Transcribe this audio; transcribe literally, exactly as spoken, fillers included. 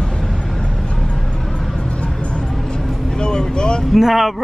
You know where we're going? Nah, bro.